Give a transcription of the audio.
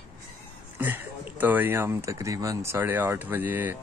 तो वही हम तकरीबन 8:30 बजे।